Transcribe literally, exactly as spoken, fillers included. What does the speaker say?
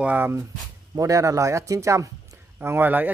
Model là lờ ét chín trăm. À, ngoài lờ ét.